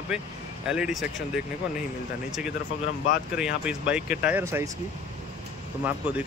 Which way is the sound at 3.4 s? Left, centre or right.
Centre.